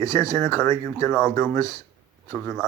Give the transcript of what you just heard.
Geçen sene Karagümrük'ten aldığımız tuzun.